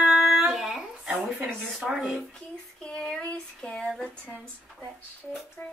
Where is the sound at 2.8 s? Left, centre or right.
Centre.